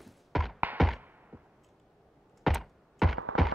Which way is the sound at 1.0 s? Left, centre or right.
Centre.